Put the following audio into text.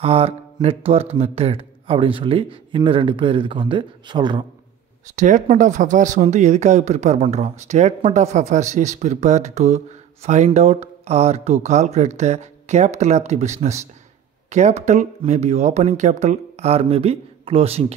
Or net worth method அப்படின்னு சொல்லி இன்னும் ரெண்டு பேர் இதுக்கு வந்து சொல்கிறோம். Statement of affairs வந்து எதுக்காக prepare பண்ணுறோம்? Statement of affairs is prepared to find out or to calculate the capital of the business. Capital may be opening capital or may be closing.